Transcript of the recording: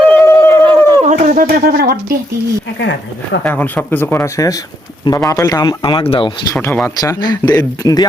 এখন সবকিছু করা শেষ। বাবা, আপেলটা আমাকে দাও, ছোট বাচ্চা। দিয়ে।